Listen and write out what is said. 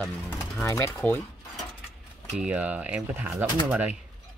Tầm 2 mét khối. Thì em cứ thả rỗng nó vào đây.